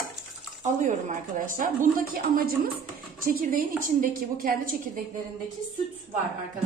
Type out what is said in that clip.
alıyorum arkadaşlar. Bundaki amacımız çekirdeğin içindeki, bu kendi çekirdeklerindeki süt var arkadaşlar.